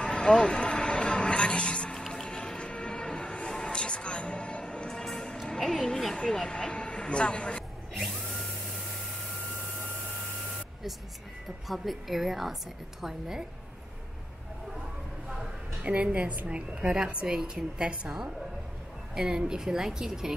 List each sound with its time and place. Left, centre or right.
0.0 s music: left
2.0 s music: centre
5.5 s a sound: centre
6.3 s a sound: centre
11.6 s a woman's voice: centre
15.8 s a woman's voice: right
16.4 s a woman's voice: right